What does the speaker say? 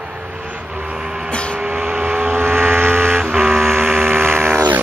(no speech)